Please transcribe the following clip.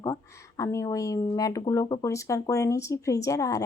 আমি ওই ম্যাটগুলোকে পরিষ্কার করে নিয়েছি ফ্রিজের। আর।